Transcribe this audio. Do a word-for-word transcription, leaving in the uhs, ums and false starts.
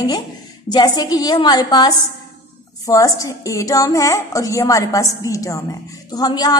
जैसे कि ये हमारे पास first a term है और ये हमारे पास बी टर्म है, तो हम यहाँ।